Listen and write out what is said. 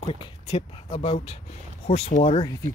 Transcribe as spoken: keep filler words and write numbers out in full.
Quick tip about horse water. If you